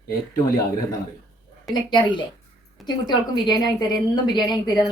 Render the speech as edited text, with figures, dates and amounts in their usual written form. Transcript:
ഏറ്റവും വലിയ ആഗ്രഹം എന്താണെന്നറിയോ? പിന്നെ അറിയില്ലേ, എനിക്കും കുട്ടികൾക്കും ബിരിയാണി വാങ്ങി തരാം, എന്നും ബിരിയാണി വാങ്ങി തരാ.